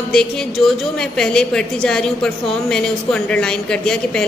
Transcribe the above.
अब देखें, जो जो मैं पहले पढ़ती जा रही हूँ परफॉर्म, मैंने उसको अंडरलाइन कर दिया कि पहले।